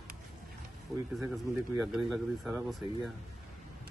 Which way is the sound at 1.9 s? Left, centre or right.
Centre.